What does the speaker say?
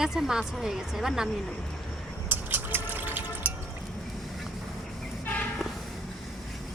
গেছে, মাছ হয়ে গেছে, এবার নামিয়ে নেব।